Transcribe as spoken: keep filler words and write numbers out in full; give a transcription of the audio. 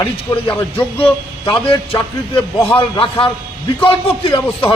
খারিজ করে যারা যোগ্য তাদের চাকরিতে বহাল রাখার বিকল্প কি ব্যবস্থা হবে?